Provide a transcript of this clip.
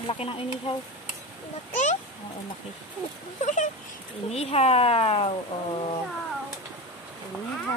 Laki ng inihaw. Laki? Oo, laki. Inihaw. Oh. Inihaw.